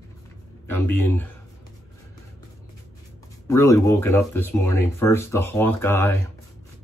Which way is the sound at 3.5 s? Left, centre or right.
Centre.